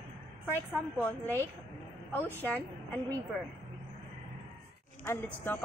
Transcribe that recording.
For example, lake, ocean, and river. And let's talk